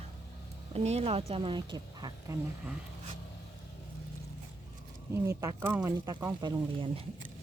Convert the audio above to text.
วันนี้เราจะมาเก็บผักกันนะคะ นี่มีตากล้องวันนี้ตากล้องไปโรงเรียน